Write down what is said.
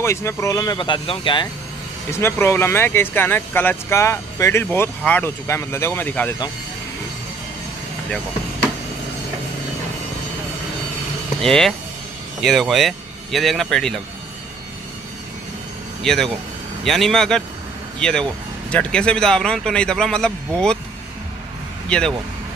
तो इसमें प्रॉब्लम मैं बता देता हूँ क्या है। इसमें प्रॉब्लम है कि इसका ना क्लच का पेडल बहुत हार्ड हो चुका है। मतलब देखो मैं दिखा देता हूँ, देखो ये देखो, ये देखना पेडल अब, ये देखो, यानी मैं अगर ये देखो झटके से भी दाब रहा हूँ तो नहीं दब रहा, मतलब बहुत, ये देखो।